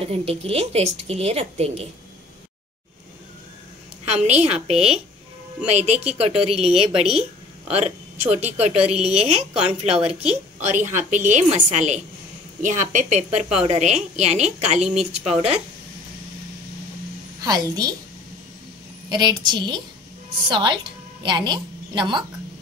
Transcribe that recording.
घंटे के लिए रेस्ट के लिए रख देंगे। हमने यहाँ पे मैदे की कटोरी लिए बड़ी और छोटी कटोरी लिए है कॉर्नफ्लावर की, और यहाँ पे लिए मसाले। यहाँ पे पेपर पाउडर है यानी काली मिर्च पाउडर, हल्दी, red chilli, salt यानी नमक।